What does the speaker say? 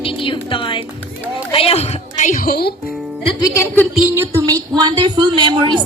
You've done. I hope that we can continue to make wonderful memories.